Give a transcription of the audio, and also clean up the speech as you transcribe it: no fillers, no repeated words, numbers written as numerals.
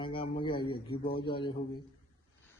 مہنگائی اگے بہت زیادہ ہو گئی۔